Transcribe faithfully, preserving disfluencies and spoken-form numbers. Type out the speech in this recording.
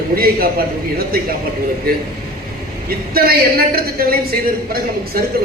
மொழியை காப்பாற்றுவதற்கு, இனத்தை காப்பாற்றுவதற்கு இத்தனை எண்ணற்ற திட்டங்களையும் செய்ததற்கு பிறகு நமக்கு சறுக்கல்.